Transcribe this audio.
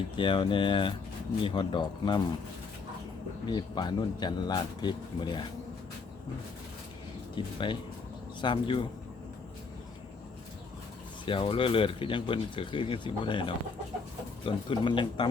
แจ่วแหน่ มีฮอทดอกนำ มีปลานวลจันทร์ราดพริกมื้อนี้ กินไปซ้ำอยู่ เสียวเลิศๆ คือจั่งเพิ่นก็คือจั่งสิบ่ได้ดอก ต้นทุนมันยังต่ำ